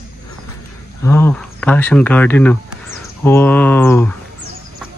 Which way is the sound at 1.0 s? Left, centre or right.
Centre.